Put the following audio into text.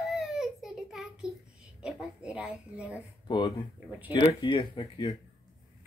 Ele tá aqui. Eu posso tirar esse negócio? Pode. Eu vou tirar. Tira aqui, aqui, ó.